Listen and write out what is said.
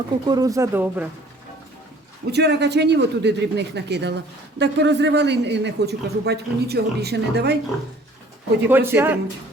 Кукурудза добра. Учора качанів отуди дрібних накидала. Так порозривали і не хочу, кажу, батьку, нічого більше не давай, хоч і проситимуть.